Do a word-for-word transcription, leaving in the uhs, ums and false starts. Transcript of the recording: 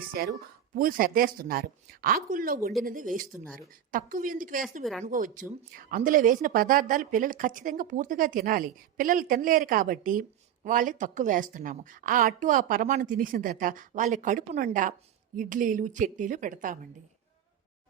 వేశారు, పూలు సర్దేస్తున్నారు, ఆకుల్లో వండినది వేస్తున్నారు. తక్కువ ఎందుకు వేస్తే మీరు అనుకోవచ్చు. అందులో వేసిన పదార్థాలు పిల్లలు ఖచ్చితంగా పూర్తిగా తినాలి. పిల్లలు తినలేరు కాబట్టి వాళ్ళకి తక్కువ వేస్తున్నాము. ఆ అట్టు ఆ పరమాన్నం తినేసిన తర్వాత వాళ్ళ కడుపు నిండా ఇడ్లీలు చట్నీలు పెడతామండి.